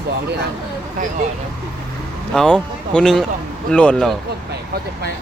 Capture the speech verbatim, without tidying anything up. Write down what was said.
บอกด้วยนะใครอ่อนนะ เอาผู้หนึงโหลดแล้ว คนไปเขาจะไป